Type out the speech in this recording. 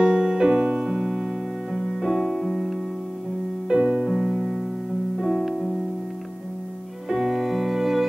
(no speech)